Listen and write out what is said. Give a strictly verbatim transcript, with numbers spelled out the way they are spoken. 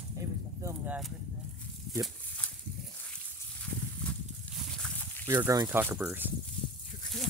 Avery's my film guy for today. Yep. We are growing cockleburs.